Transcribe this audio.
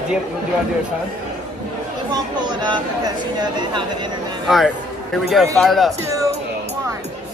Do you want to do it phone? It won't pull it up because you know that how the internet is. All right, here we go. Fire it up. 2, 1.